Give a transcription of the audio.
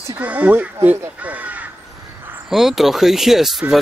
Oui, oui. O, trochę ich jest.